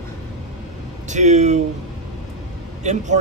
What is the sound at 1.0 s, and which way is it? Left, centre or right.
Speech, right.